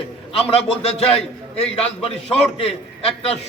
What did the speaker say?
আমরা বলতে চাই, এই রাজবাড়ী শহরকে একটা